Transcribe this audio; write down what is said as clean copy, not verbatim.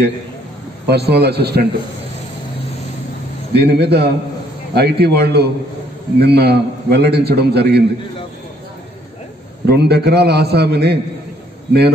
Personal assistant. దీని మీద IT వాళ్ళు నిన్న వెల్లడించడం జరిగింది. 2 ఎకరాల ఆసామిని నేను.